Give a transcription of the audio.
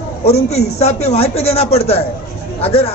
और उनको हिसाब पे वहीं पे देना पड़ता है। अगर।